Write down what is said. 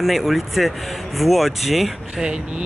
Ulicy w Łodzi. Czyli?